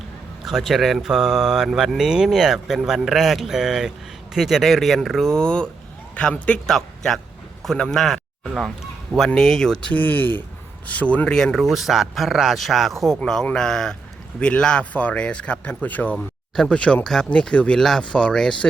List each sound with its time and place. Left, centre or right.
0.4 s speech: centre
6.7 s a man's voice: centre
9.3 s speech: centre
10.0 s a man's voice: left
11.3 s a man's voice: centre
17.7 s speech: centre